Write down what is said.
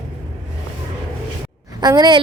അങ്ങനെ.